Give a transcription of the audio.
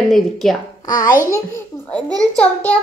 തന്നെ ഇരിക്കുക. അതില് ഇതിൽ ചവിട്ടിയാ.